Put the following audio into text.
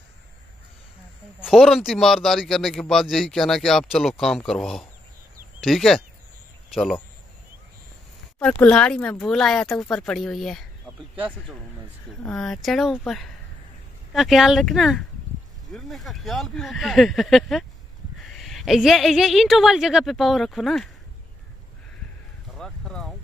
फौरन तीमारदारी करने के बाद यही कहना कि आप चलो काम करवाओ, ठीक है? चलो। पर कुल्हाड़ी मैं भूल आया था, ऊपर पड़ी हुई है। अब कैसे चढ़ूं मैं इसके? चढ़ो ऊपर, का ख्याल रखना। गिरने का ख्याल भी होता है। ये ईंटों वाली जगह पे पाँव रखो ना। रख रहा हूँ।